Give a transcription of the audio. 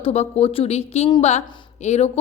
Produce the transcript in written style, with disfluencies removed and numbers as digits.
অথবা কচুরি কিংবা এরকম।